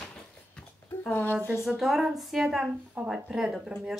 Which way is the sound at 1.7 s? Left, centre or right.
Centre.